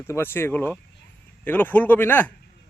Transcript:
দেখতে পাচ্ছি এগুলো এগুলো ফুলকপি না?